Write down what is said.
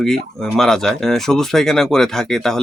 মুরগি মারা যায়। সবুজ পায়খানা করে থাকে তাহলে।